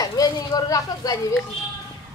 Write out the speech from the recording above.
Many গরু রাখো যাইনি বেশি।